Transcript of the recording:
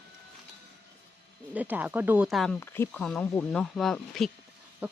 เดี๋ยวจ๋าก็ดูตามคลิปของน้องบุ๋มเนาะว่าพริกก็